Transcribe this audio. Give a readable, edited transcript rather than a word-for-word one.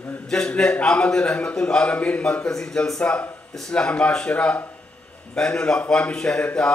जश्न आमद रहमतुल आलमीन मरकज़ी जलसा इस्लाह माशरा बैनुल अक़वामी शहरत।